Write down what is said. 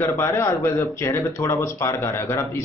कर पा रहे हो, आज चेहरे पे थोड़ा बहुत स्पार्क आ रहा है। अगर आप।